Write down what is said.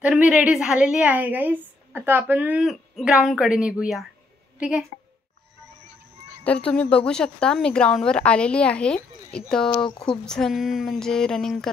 तर मी रेडी झालेली आहे गाईज. आता आपण ग्राउंडकडे निघूया, ठीक आहे. तर तुम्ही बघू शकता, मी ग्राउंडवर आलेली आहे. इथं खूप जण म्हणजे रनिंग.